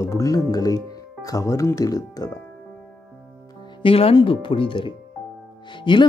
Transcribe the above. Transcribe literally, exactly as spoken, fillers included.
உள்ளங்களை கவர்ந்திழுத்ததா. எங்கள் அன்பு புனிதரே, இளம்.